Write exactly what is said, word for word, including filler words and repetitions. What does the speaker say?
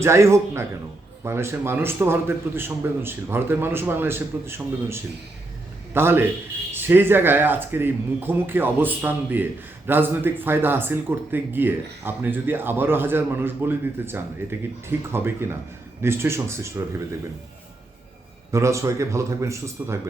যাই হোক না কেন, বাংলাদেশের মানুষ তো ভারতের প্রতি সংবেদনশীল, ভারতের মানুষও বাংলাদেশের প্রতি সংবেদনশীল। তাহলে সেই জায়গায় আজকের এই মুখোমুখি অবস্থান দিয়ে রাজনৈতিক ফায়দা হাসিল করতে গিয়ে আপনি যদি আবারও হাজার মানুষ বলি দিতে চান, এটা কি ঠিক হবে কি না, নিশ্চয়ই সংশ্লিষ্টরা ভেবে দেখবেন। ধন্যবাদ সবাইকে, ভালো থাকবেন, সুস্থ থাকবেন।